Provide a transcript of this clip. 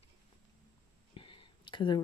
Because